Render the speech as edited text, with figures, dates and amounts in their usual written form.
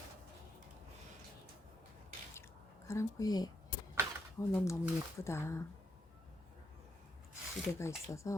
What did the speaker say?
카랑코에 넌 너무 예쁘다. 두 개가 있어서.